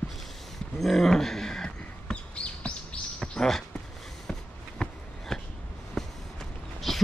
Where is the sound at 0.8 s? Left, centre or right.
Centre; by 2.7 s left.